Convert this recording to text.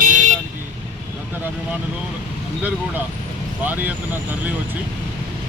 చేయడానికి గద్దర్ అభిమానులు అందరూ కూడా భారీ ఎత్తున తరలి వచ్చి.